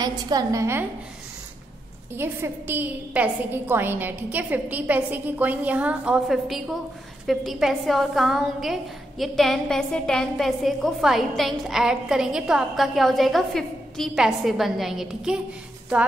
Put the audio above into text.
Match करना है। ये 50 पैसे की कॉइन है, ठीक है, 50 पैसे की कॉइन यहाँ और 50 को 50 पैसे और कहाँ होंगे, ये 10 पैसे, 10 पैसे को 5 टाइम्स ऐड करेंगे तो आपका क्या हो जाएगा, 50 पैसे बन जाएंगे, ठीक है। तो आप।